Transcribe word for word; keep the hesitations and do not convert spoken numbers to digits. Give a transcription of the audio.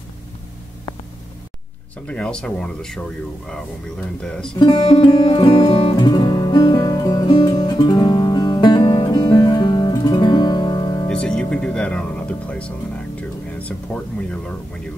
Something else I wanted to show you uh, when we learned this is that you can do that on another place on the neck too, and it's important when you're when you